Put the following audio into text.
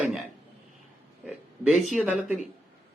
കഴിഞ്ഞാൽ ദേശീയ തലത്തിൽ.